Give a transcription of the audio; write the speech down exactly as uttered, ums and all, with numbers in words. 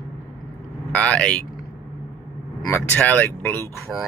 I eight metallic blue chrome.